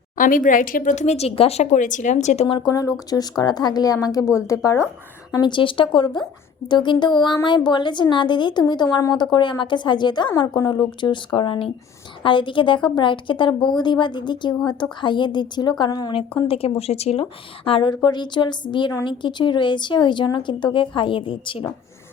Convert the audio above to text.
আমি ব্রাইডকে প্রথমে জিজ্ঞাসা করেছিলাম যে তোমার কোনো লুক চুজ করা থাকলে আমাকে বলতে পারো, আমি চেষ্টা করব। তো কিন্তু ও আমায় বলে যে না দিদি, তুমি তোমার মতো করে আমাকে সাজিয়ে দাও, আমার কোনো লুক চুজ করা নেই। আর এদিকে দেখো ব্রাইডকে তার বৌদি বা দিদি কেউ হয়তো খাইয়ে দিচ্ছিলো, কারণ অনেকক্ষণ থেকে বসেছিল। আর ওর পর রিচুয়ালস বিয়ের অনেক কিছুই রয়েছে, ওই জন্য কিন্তু ওকে খাইয়ে দিচ্ছিল।